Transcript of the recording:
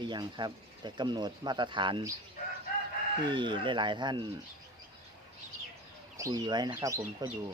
ยังครับ แต่กำหนดมาตรฐาน ที่หลาย ๆ ท่าน คุยไว้นะครับ ผมก็อยู่